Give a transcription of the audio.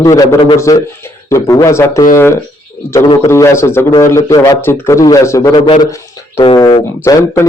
પંડ્યા, બરોબર છે, જે ભુવા સાથે ઝઘડો કરી રહ્યા છે, ઝઘડો એટલે કે વાતચીત કરી રહ્યા છે, બરોબર. તો જયંત પંડ્યા.